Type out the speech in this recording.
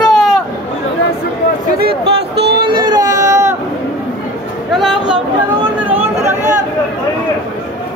Simit pasta 10 lira. Gel ablam gel, 10 lira 10 lira gel.